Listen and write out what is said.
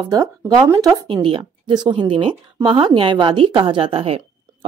Of the Government of India, जिसको हिंदी में महान्यायवादी कहा जाता है।